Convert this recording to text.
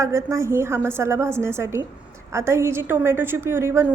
लागत नाही हा मसाला भाजण्यासाठी. आता ही जी टोमॅटोची प्युरी बनवून.